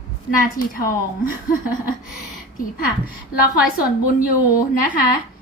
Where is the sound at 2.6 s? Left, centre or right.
Left.